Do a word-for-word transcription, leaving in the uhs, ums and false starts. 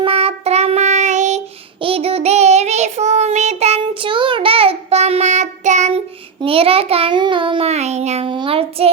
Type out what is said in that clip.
മാത്രമായി. ഇതു ദേവി ഭൂമി തൻ ചൂടൽപ്പമാറ്റാൻ നിറകണ്ണുമായി ഞങ്ങൾ.